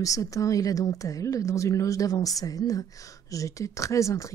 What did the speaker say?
Le satin et la dentelle dans une loge d'avant-scène. J'étais très intriguée.